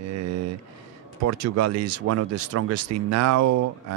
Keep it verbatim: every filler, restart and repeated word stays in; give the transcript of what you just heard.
Uh, Portugal is one of the strongest team now.